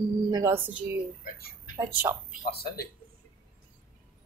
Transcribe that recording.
Negócio de pet shop. Passa ali.